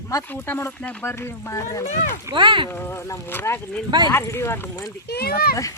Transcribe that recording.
ಮತ್ತ್ ಊಟ ಮಾಡೋತ್ನ್ಯಾಗ ಬರ್ರಿ ಮಾಡ್ರಿ. ನಮ್ಮ ಊರಾಗ ನಿನ್ ಯಾರು ಹಿಡಿಯುವಂತ ಮಂದಿ. ಮತ್ತ.